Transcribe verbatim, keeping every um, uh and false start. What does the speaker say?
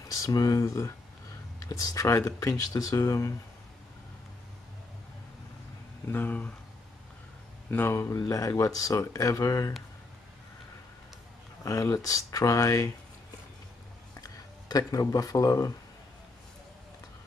Smooth. Let's try the pinch to zoom. No, no lag whatsoever. Uh, let's try Techno Buffalo.